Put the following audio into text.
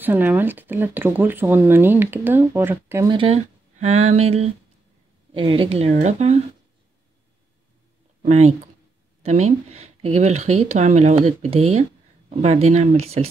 أنا عملت 3 رجول صغننين كده ورا الكاميرا، هعمل الرجل الرابعة معاكم. تمام. هجيب الخيط واعمل عقدة بداية، وبعدين اعمل سلسلة.